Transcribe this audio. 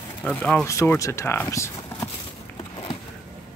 of all sorts of types.